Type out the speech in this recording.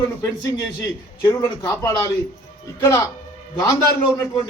Fencing చేసి చెరువులను కాపాడాలి. ఇక్కడ గాంధారిలో ఉన్నటువంటి